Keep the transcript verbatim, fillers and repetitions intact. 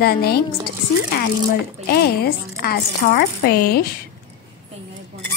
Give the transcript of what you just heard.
The next sea animal is a starfish.